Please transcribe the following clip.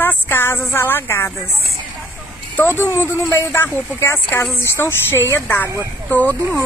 As casas alagadas. Todo mundo no meio da rua, porque as casas estão cheias d'água. Todo mundo.